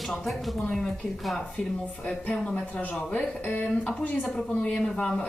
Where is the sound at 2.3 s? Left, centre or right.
Centre.